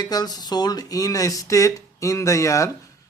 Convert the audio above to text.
Vehicles sold in a state in the year.